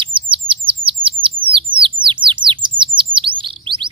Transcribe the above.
(no speech)